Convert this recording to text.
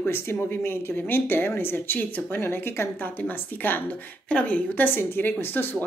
Questi movimenti ovviamente è un esercizio, poi non è che cantate masticando, però vi aiuta a sentire questo suono.